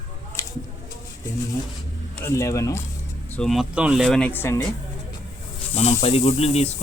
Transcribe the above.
10, 11. So మొత్తం 11 eggs అండి. మనం 10 గుడ్లు తీసుకున్నాం.